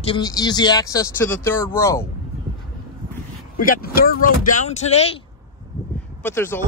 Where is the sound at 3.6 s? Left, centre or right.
Left.